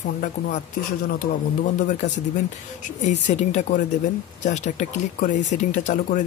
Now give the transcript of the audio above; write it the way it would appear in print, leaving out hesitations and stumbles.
ফোনটা কোনো আত্মীয় স্বজন অথবা বন্ধুবান্ধবের কাছে দিবেন, এই সেটিংটা করে দেবেন। জাস্ট একটা ক্লিক করে এই সেটিংটা চালু করে।